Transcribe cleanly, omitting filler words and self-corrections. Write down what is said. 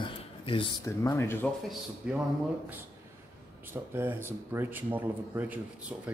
Is the manager's office of the ironworks. Just up there is a bridge, model of a bridge of sort of.